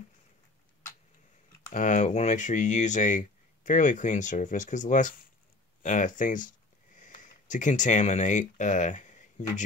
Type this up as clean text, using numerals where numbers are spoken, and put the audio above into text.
I want to make sure you use a fairly clean surface, because the less things to contaminate your